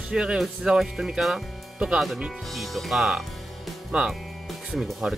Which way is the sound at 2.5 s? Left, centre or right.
Centre.